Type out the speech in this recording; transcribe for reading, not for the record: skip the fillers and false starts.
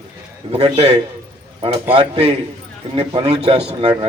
ఎందుకంటే మన పార్టీ ఇన్ని పనులు చేస్తున్నారు.